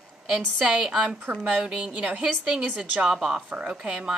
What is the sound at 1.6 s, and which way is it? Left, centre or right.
Speech, right.